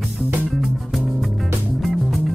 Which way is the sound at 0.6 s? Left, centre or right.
Centre.